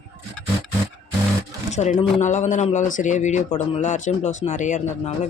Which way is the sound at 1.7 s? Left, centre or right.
Left.